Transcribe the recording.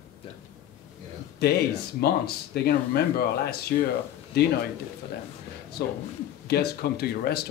Yeah. Days, months, they're gonna remember last year dinner you did for them. So guests come to your restaurant.